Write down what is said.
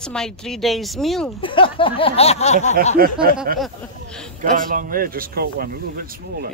My 3 days meal. Guy along there just caught one a little bit smaller.